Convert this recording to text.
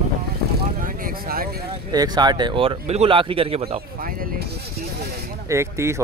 1.60 है। और बिल्कुल आखिरी करके बताओ। फाइनल 1.30 हो।